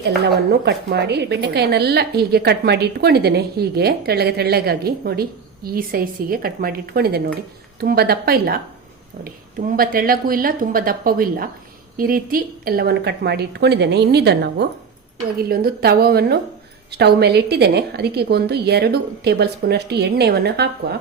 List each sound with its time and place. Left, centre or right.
0.6 s a woman's voice: right